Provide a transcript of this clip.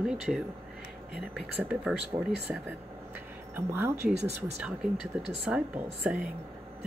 22, and it picks up at verse 47. And while Jesus was talking to the disciples, saying,